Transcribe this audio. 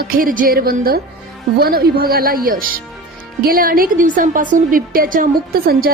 अखेर जेरबंद, वन विभागाला यश. गेल्या अनेक दिवसांपासून बिबट्याच्या मुक्त संचार.